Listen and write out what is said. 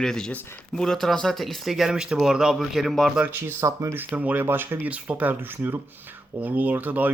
Edeceğiz. Burada transfer teklifi de gelmişti bu arada. Abdülkerim Bardakçı'yı satmayı düşünüyorum. Oraya başka bir stoper düşünüyorum. Overall olarak da daha